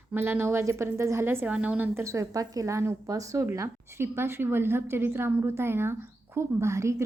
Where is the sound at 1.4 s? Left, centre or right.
Centre.